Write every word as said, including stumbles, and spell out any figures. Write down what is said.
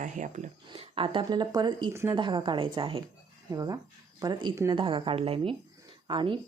आहे आपलं. आता आपल्याला परत इथनं धागा काढायचा आहे. हे बघा, परत इथनं धागा काढला आहे मी आणि.